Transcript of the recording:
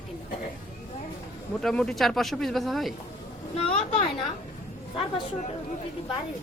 মোটামুটি 400-500 পিস বেচা হয়? না, অত হয় না, 400-500 রুটি কি বাড়ি।